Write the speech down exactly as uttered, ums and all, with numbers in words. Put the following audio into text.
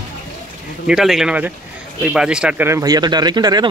Neutral देख लेना बाजे। तो ये बाजी स्टार्ट कर रहे हैं। भैया तो डर रहे, क्यों डर रहे हो तुम?